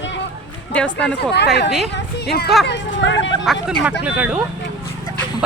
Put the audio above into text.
ದೇವಸ್ಥಾನಕ್ಕೆ ಹೋಗ್ತಾ ಇದ್ವಿ. ನಿಂತ್ಕೋ ಅಕ್ಕನ ಮಕ್ಳುಗಳು.